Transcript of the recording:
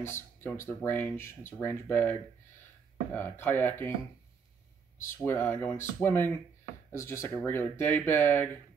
Going to the range, it's a range bag. Kayaking, going swimming. This is just like a regular day bag.